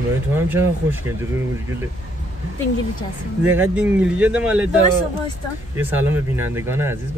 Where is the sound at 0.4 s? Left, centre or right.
Centre.